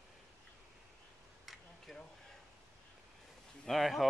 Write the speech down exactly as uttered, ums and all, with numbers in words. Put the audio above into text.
All right, kiddo. All right.